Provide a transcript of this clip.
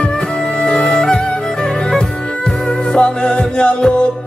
Θα είναι μυαλό.